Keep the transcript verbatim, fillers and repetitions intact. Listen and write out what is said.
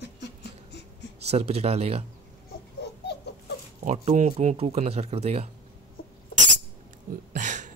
Sir पे चढ़ा लेगा और to to to करना स्टार्ट कर देगा।